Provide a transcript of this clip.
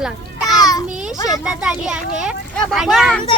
आज मी शेतात आली आहे आणि आमच्या